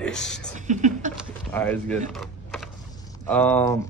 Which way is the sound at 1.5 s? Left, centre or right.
Centre.